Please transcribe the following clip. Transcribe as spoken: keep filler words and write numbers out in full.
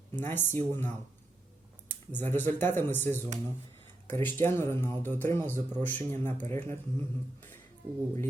Насіонал. За результатами сезону Кріштіану Роналду отримав запрошення на перегляд у.